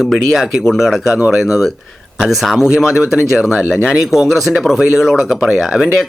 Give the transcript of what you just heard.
ബിടിയാക്കി കൊണ്ട് നടക്കുക എന്ന് പറയുന്നത് അത് സാമൂഹ്യ മാധ്യമത്തിനും ചേർന്നതല്ല. ഞാൻ ഈ കോൺഗ്രസിൻ്റെ പ്രൊഫൈലുകളോടൊക്കെ പറയാം, അവന്റെ.